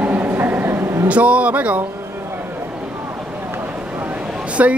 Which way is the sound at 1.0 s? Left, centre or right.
Right.